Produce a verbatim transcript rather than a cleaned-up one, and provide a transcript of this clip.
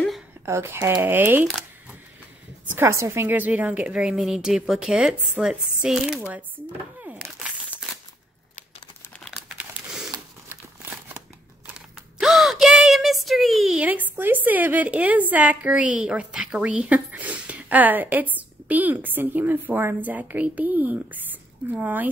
Okay. Let's cross our fingers we don't get very many duplicates. Let's see what's next. Yay, a mystery! An exclusive. It is Zachary, or Thackeray. uh, it's Binks in human form, Thackery Binx. Oh,